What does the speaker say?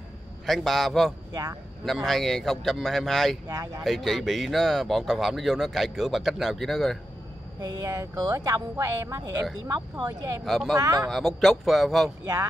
Tháng 3 phải không? Dạ. Năm 2022. Dạ. Thì chị bị nó bọn tội phạm nó vô nó cạy cửa bằng cách nào chị nói coi? Thì cửa trong của em á thì em chỉ móc thôi chứ em không có phá. Móc chốt phải không? Dạ.